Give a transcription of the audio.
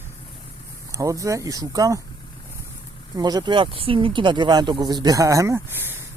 Chodzę i szukam. Może tu jak filmiki nagrywałem, to go wyzbierałem.